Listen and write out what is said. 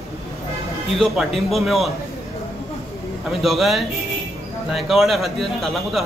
तिजो पाठिंबो मेळोन आमी दोगांय नायकावाड्या खातीर आनी कालांगुटा.